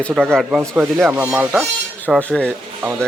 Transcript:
কিছু টাকা অ্যাডভান্স করে দিলে আমরা মালটা সরাসরি আমাদের।